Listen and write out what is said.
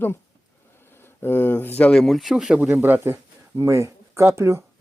Взяли мульчу, ще будемо брати ми каплю.